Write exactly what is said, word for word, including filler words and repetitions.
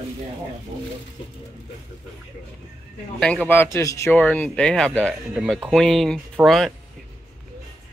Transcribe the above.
Think about this Jordan. They have the, the McQueen front.